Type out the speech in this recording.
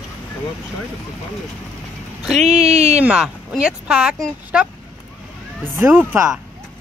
Sag mal Bescheid, dass du fahren möchtest. Prima. Und jetzt parken. Stopp. Super.